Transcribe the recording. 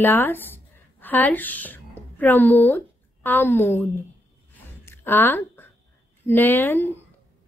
उल्लास, हर्ष, प्रमोद, आमोद। आँख, नयन।